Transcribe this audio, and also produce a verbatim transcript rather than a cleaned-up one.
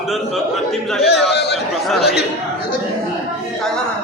सुंदर अप्रतिम झालेला प्रसाद आहे.